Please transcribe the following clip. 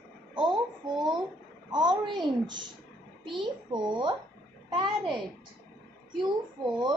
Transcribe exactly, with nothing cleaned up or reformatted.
O for orange, P for parrot, Q for.